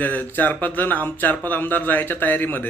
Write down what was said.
चार पाच आमदार जायच्या तयारीमध्ये.